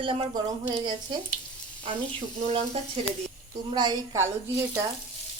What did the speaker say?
আমার গরম হয়ে গেছে, আমি শুকনো লঙ্কা ছেড়ে দিই। তোমরা এই কালো জিরেটা